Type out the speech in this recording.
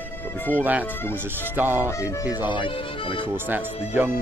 But before that, there was A Star in His Eye, and of course that's the young